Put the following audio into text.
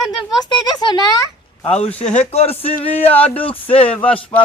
তুমি পস্তাইতেছো না? আউসে করছি বিয়া ঢুকছে বাস।